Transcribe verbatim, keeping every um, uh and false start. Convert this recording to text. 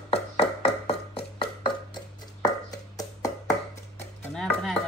តាណាតាណា។